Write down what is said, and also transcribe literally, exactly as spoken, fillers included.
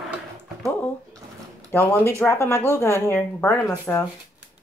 Uh-oh. Don't want to be dropping my glue gun here, burning myself.